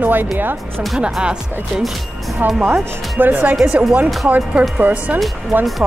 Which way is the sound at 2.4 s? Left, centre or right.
Right.